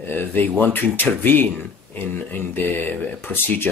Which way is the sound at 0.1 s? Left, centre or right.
Left.